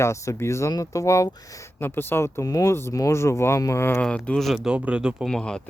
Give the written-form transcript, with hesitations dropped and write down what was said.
Я собі занотував, написав, тому зможу вам дуже добре допомагати.